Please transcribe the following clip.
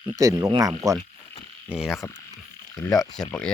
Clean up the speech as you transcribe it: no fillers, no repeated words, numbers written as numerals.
มันเต้นลงน้ำก่อน นี่นะครับ เห็นแล้วเขียดบักแอ